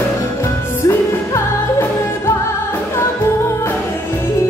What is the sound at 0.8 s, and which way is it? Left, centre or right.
Music, left.